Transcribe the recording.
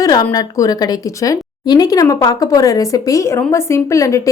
Ramnad Koorai Kadai kitchen. இன்றைக்கி நம்ம பார்க்க போகிற ரெசிபி ரொம்ப சிம்பிள் அண்ட்